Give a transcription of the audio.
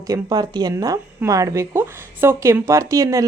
ಕೆಂಪಾರತಿಯನ್ನು ಮಾಡಬೇಕು. ಸೊ ಕೆಂಪಾರತಿಯನ್ನೆಲ್ಲ.